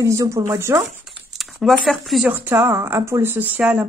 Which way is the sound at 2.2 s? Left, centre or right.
Right.